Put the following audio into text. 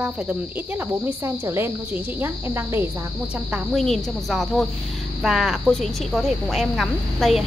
Phải tầm ít nhất là 40 cm trở lên cô chú anh chị nhé. Em đang để giá có 180.000 cho một giò thôi. Và cô chú anh chị có thể cùng em ngắm đây.